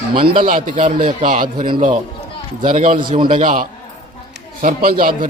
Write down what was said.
మండల అధికారుల యొక్క ఆధ్వర్యంలో జరగవలసి ఉండగా సర్పంచ్ ఆధ్వర్యంలో.